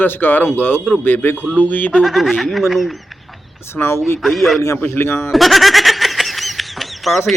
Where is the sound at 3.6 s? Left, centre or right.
Left.